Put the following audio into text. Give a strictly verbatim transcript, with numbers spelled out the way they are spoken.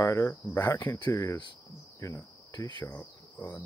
Back into his, you know, tea shop. Uh,